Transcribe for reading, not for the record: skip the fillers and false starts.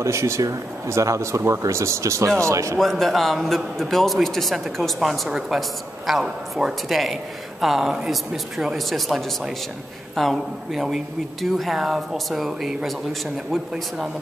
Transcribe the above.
Issues here? Is that how this would work, or is this just legislation? No, the bills we just sent the co-sponsor requests out for today is just legislation. You know, we do have also a resolution that would place it on the